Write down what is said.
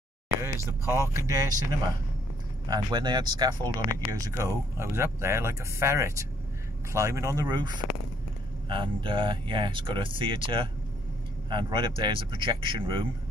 Here is the Parkendale Cinema, and when they had scaffold on it years ago, I was up there like a ferret, climbing on the roof. And yeah, it's got a theatre, and right up there is the projection room.